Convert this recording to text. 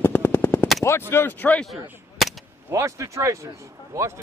Watch those tracers. Watch the tracers. Watch the